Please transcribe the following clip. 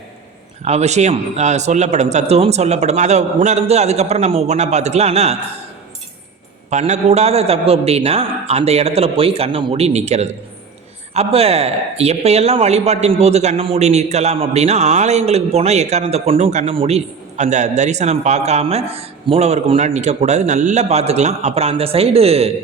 விஷயம் சொல்லப்படும், தத்துவம் சொல்லப்படும். அதை உணர்ந்து அதுக்கப்புறம் நம்ம ஒவ்வொன்றா பார்த்துக்கலாம். ஆனால் பண்ணக்கூடாத தப்பு அப்படின்னா அந்த இடத்துல போய் கண்ணை மூடி நிற்கிறது. அப்போ எப்பையெல்லாம் வழிபாட்டின் போது கண்ணை மூடி நிற்கலாம் அப்படின்னா, ஆலயங்களுக்கு போனால் எக்காரணத்தை கொண்டும் கண்ணை மூடி அந்த தரிசனம் பார்க்காம மூலவருக்கு முன்னாடி நிற்கக்கூடாது. நல்லா பார்த்துக்கலாம். அப்புறம் அந்த சைடு